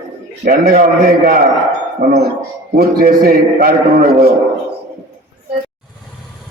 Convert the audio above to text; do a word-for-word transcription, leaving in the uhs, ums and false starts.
ఎండగా ఉంది, ఇంకా మనం పూర్తి చేసి కార్యక్రమంలో పోదాం.